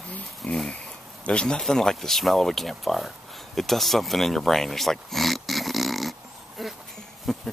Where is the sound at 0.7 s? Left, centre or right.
Centre.